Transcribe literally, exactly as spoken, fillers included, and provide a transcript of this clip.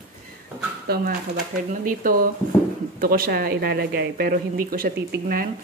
Ito mga kabackyard, no, dito, dito ko siya ilalagay. Pero hindi ko siya titignan.